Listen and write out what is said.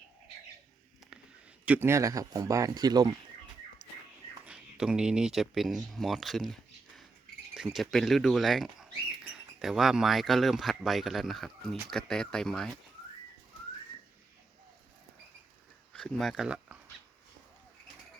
จุดเนี้ยแหละครับของบ้านที่ล่ม ตรงนี้นี่จะเป็นมอสขึ้น ถึงจะเป็นฤดูแล้ง แต่ว่าไม้ก็เริ่มผลัดใบกันแล้วนะครับ นี่กระแตไต่ไม้ ขึ้นมากันละ